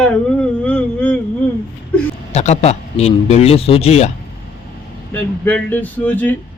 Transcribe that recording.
ತಕಪ್ಪ ನೀನ್ ಬೆಳ್ಳಿ ಸೂಜಿಯ. ನನ್ ಬೆಳ್ಳಿ ಸೂಜಿ.